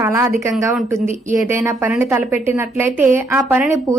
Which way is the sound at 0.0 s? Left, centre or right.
Centre.